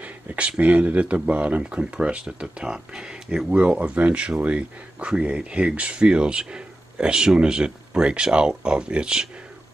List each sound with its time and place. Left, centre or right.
0.0 s speech: right